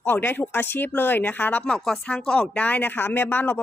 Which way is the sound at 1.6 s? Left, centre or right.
Centre.